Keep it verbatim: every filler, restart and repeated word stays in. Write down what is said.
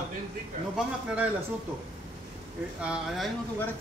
Bien rica. Nos vamos a aclarar el asunto. Eh, hay unos lugares.